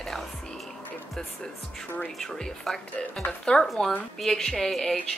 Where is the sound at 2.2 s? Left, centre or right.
Centre.